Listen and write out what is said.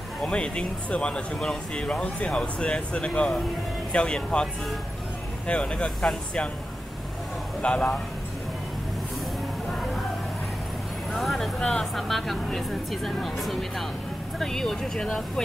我们已经吃完了全部东西，然后最好吃的是那个椒盐花枝，还有那个干香拉拉。然后它的这个三巴干也是其实很好吃的味道。这个鱼我就觉得贵。